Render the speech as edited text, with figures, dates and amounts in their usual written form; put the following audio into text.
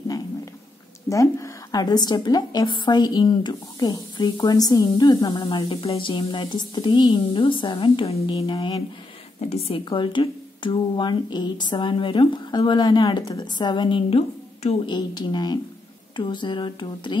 9 വരും. Then അടുത്ത സ്റ്റെപ്പിൽ FI into, okay, frequency into ഇത് നമ്മൾ മൾട്ടിപ്ലൈ ചെയ്യും. That is 3 into 729, that is equal to 2187 വരും. അതുപോലെ തന്നെ അടുത്തത് 7 into 289, 2023.